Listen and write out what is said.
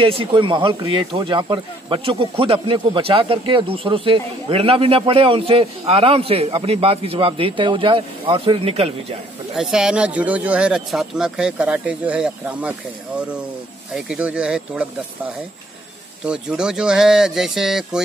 ऐसी कोई माहौल क्रिएट हो जहां पर बच्चों को खुद अपने को बचा करके दूसरों से भिड़ना भी ना पड़े और उनसे आराम से अपनी बात की जवाबदेही तय हो जाए और फिर निकल भी जाए। ऐसा है ना, जूडो जो है रक्षात्मक है, कराटे जो है आक्रामक है और ऐकिडो जो है तोड़क दस्ता है। तो जूडो जो है जैसे कोई।